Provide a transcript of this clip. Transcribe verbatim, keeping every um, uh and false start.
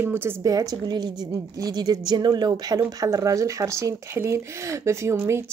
المتتبعات يقولوا لي اليديدات ديالنا ولاو بحالهم بحال الراجل، حرشين كحلين ما فيهم.